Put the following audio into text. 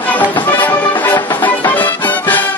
(no speech)